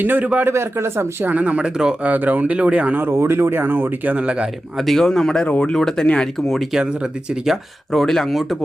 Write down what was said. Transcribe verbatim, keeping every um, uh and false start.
പിന്നെ ഒരുപാട് പേർക്കുള്ള സംശയമാണ് നമ്മുടെ ഗ്രൗ ഗ്രൗണ്ടിലൂടെയാണോ റോഡിലൂടെയാണോ ഓടിക്കുക എന്നുള്ള കാര്യം. അധികവും നമ്മുടെ റോഡിലൂടെ തന്നെ ആയിരിക്കും ഓടിക്കുക എന്ന് ശ്രദ്ധിച്ചിരിക്കുക. റോഡിൽ അങ്ങോട്ട്.